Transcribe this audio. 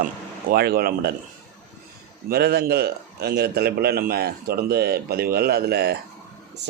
வாழ்க வளமுடன். விரதங்கள் என்கிற தலைப்பில் நம்ம தொடர்ந்து பதிவுகள். அதில்.